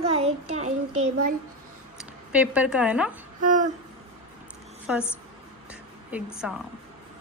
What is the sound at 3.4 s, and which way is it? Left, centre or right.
Speech, right.